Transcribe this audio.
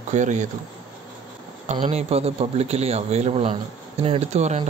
Acquire ചെയ്തു. അങ്ങനെ ഇപ്പോൾ അത് പബ്ലിക്കലി അവൈലബിൾ ആണ്. ഇതിനെ എടുത്തു പറയേണ്ട.